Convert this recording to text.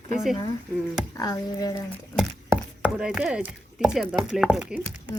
తీసే. ఇప్పుడైతే తీసేద్దాం ప్లేట్లోకి.